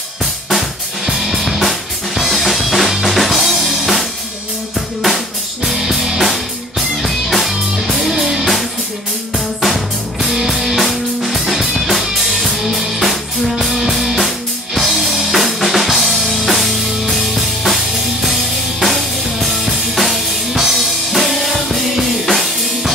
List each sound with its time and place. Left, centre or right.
1.1 s drum kit: centre
4.7 s music: centre
5.8 s music: centre
9.6 s music: centre